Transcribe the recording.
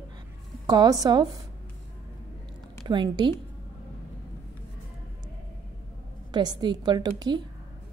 Cos of 20, press the equal to key.